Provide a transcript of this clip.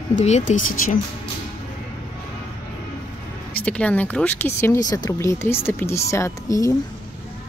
2000. Стеклянные кружки 70 рублей, 350 и.